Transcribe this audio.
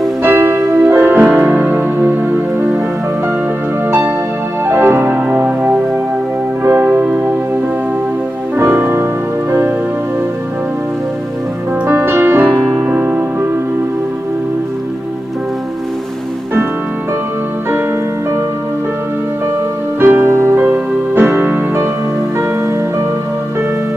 (no speech)